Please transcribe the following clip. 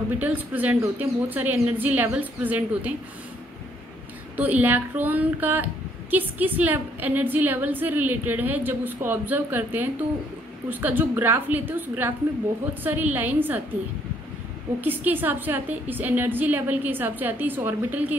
Orbitals present होते हैं, बहुत सारे energy levels present होते हैं। तो इलेक्ट्रॉन का किस किस एनर्जी लेवल से रिलेटेड है, जब उसको ऑब्जर्व करते हैं तो उसका जो ग्राफ लेते हैं उस ग्राफ में बहुत सारी लाइंस आती हैं। वो किसके हिसाब से आते हैं? इस एनर्जी लेवल के हिसाब से आती है, इस ऑर्बिटल के।